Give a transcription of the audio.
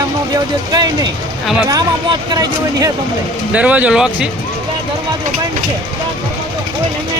નો દેવ દે કઈ નહીં. આમાં મોજ કરાવી દેવાની છે તમને. દરવાજો લોક છે. આ દરવાજો બંધ છે. આ દરવાજો ખોલ. અમે.